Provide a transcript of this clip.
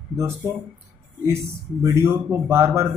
दोस्तों, इस वीडियो को बार बार।